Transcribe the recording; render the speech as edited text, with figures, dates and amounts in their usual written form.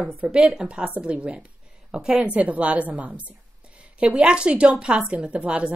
Who forbid, and possibly Rebbe. Okay, and say the Vlad is a mamzer. Okay, we actually don't paskin that the Vlad is a